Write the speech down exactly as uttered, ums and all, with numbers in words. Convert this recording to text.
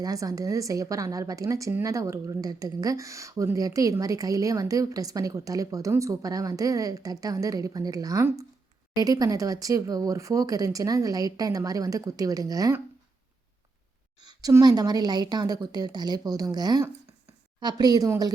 தான் வந்து செய்ய போகிறோம். அதனால் பார்த்திங்கன்னா சின்னதாக ஒரு உருண்டை எடுத்துக்கோங்க. உருண்டை எடுத்து இது மாதிரி கையிலே வந்து ப்ரெஸ் பண்ணி கொடுத்தாலே போதும். சூப்பராக வந்து தட்டை வந்து ரெடி பண்ணிடலாம். ரெடி பண்ணதை வச்சு ஒரு ஃபோக் இருந்துச்சுன்னா லைட்டாக இந்த மாதிரி வந்து குத்தி விடுங்க. சும்மா இந்த மாதிரி லைட்டாக வந்து குத்தி விட்டாலே போதுங்க. அப்படி இது உங்களுக்கு.